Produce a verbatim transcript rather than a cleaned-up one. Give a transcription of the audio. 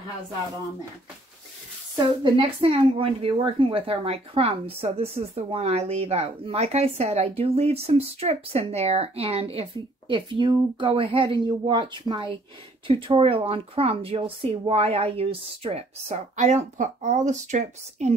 Has that on there. So the next thing I'm going to be working with are my crumbs. So this is the one I leave out. And like I said, I do leave some strips in there. And if, if you go ahead and you watch my tutorial on crumbs, you'll see why I use strips. So I don't put all the strips in.